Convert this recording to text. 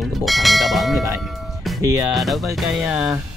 Những cái bộ phận cơ bản như vậy. Thì đối với cái